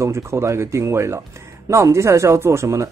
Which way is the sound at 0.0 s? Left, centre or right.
Right.